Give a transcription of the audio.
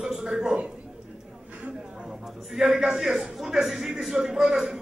Στο εξωτερικό. Στις διαδικασίες, ούτε συζήτηση ότι η πρόταση του